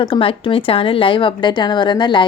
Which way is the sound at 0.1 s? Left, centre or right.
Left.